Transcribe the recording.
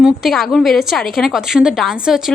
মুখ থেকে আগুন বেরোচ্ছে। আর এখানে কত সুন্দর ডান্সও হচ্ছিল।